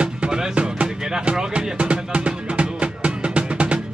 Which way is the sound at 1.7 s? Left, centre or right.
Right.